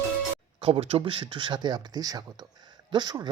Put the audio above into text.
খবর 24 ইন্টুর সাথে আপনাদের স্বাগত। দর্শক।